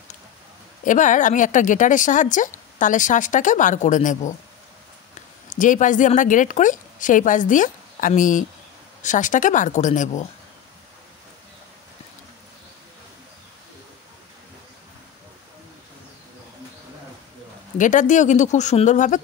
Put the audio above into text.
এবার আমি একটা গ্রেটারের সাহায্যে তালের শাঁসটাকে বার করে নেব। যেই পাশ দিয়ে আমরা গ্রেট করি সেই পাশ দিয়ে আমি শাঁসটাকে বার করে নেব। গ্রেটার দিয়েও কিন্তু খুব সুন্দরভাবে।